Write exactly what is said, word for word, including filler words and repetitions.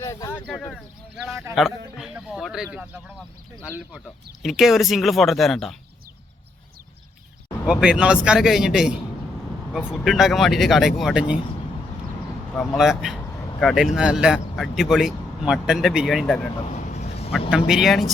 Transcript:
എടാ. എനിക്ക് ഒരു സിംഗിൾ ഫോട്ടോ തരാം കേട്ടോ. അപ്പോൾ പെരുന്നാൾ നമസ്കാരം കഴിഞ്ഞിട്ടേ ഇപ്പോൾ ഫുഡ് ഉണ്ടാക്കാൻ വേണ്ടിയിട്ട് കടയ്ക്ക് പോട്ടഞ്ഞ്. അപ്പോൾ നമ്മളെ കടയിൽ നല്ല അടിപൊളി മട്ടന്റെ ബിരിയാണി ഉണ്ടാക്കുന്നുണ്ടോ, മട്ടൻ ബിരിയാണി.